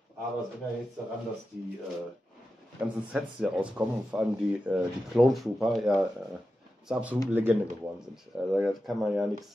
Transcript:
Aber es ändert ja nichts daran, dass die ganzen Sets, die rauskommen, und vor allem die Clone Trooper, ja zur absoluten Legende geworden sind. Also da kann man ja nichts.